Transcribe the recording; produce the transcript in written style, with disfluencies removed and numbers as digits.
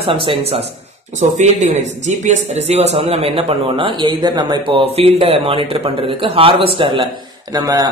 Some sensors. So field units, GPS receivers வந்து நம்ம என்ன பண்ணுவோம்னா, எய்தர் நம்ம இப்போ ஃபீல்டை மானிட்டர் பண்றதுக்கு ஹார்வெஸ்டர்ல நம்ம